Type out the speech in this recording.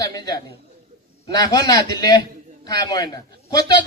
আমি জানি, নাকো না দিলে কাম অয় না। কত।